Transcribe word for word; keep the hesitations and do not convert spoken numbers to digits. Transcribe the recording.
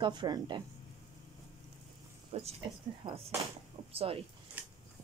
का फ्रंट है कुछ इस तरह से, सॉरी।